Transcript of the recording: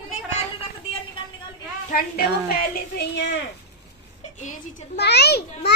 ठंडे वो पहले से ही हैं।